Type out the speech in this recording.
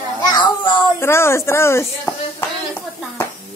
Ya Allah. Terus, terus.